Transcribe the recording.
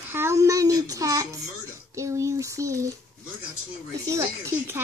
How many cats do you see? I see like two cats.